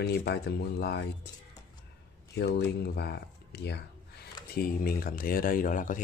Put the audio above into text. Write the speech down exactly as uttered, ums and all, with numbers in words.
Journey by the Moonlight, Healing và yeah. Thì mình cảm thấy ở đây đó là có thể.